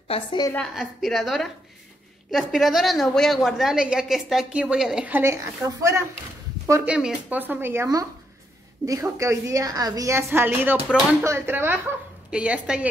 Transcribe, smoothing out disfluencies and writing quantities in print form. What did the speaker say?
Pasé la aspiradora. La aspiradora no voy a guardarle ya que está aquí, voy a dejarle acá afuera porque mi esposo me llamó. Dijo que hoy día había salido pronto del trabajo, que ya está llegando.